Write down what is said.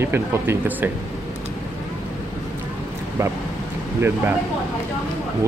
นี่เป็นโปรตีนเกษตร แบบ เลียนแบบ หมู